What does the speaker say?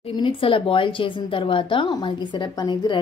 3 minutes అలా boil చేసిన తర్వాత మనకి సిరప్ అనేది